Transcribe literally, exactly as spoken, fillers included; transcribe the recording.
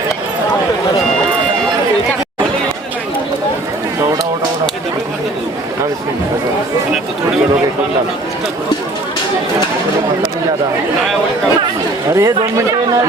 अरे, हे दोन मिनिटं.